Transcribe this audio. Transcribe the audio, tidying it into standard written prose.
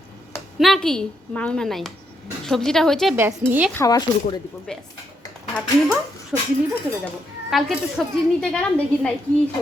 নাকি মামিমা নাই। সবজিটা হয়েছে, ব্যাস নিয়ে খাওয়া শুরু করে দিব। ব্যাস ভাত নিব, সবজি নিব, চলে যাব। কালকে একটু সবজি নিতে গেলাম, দেখি নাই কি।